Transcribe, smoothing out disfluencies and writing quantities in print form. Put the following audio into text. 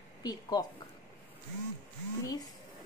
Peacock. Please.